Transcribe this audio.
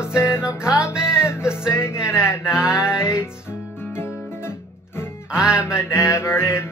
And I'm coming to singing at night. I'm a never in.